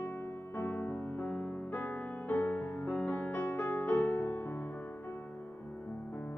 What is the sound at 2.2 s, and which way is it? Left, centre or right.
Music, left.